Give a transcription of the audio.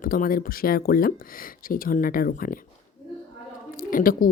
তোমাদের শেয়ার করলাম, সেই ঝর্ণাটার ওখানে একটা।